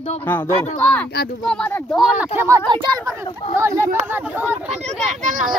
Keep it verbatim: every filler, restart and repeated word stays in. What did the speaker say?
हाँ दो। तो मारा दो लखे मत चल पर दो ले तो।